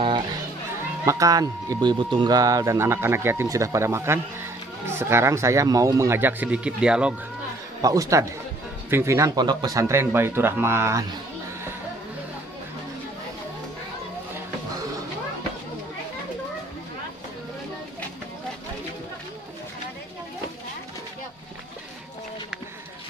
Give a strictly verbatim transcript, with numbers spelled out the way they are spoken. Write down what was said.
Makan, ibu-ibu tunggal dan anak-anak yatim sudah pada makan. Sekarang saya mau mengajak sedikit dialog Pak Ustadz, pimpinan Pondok Pesantren Baiturrahman.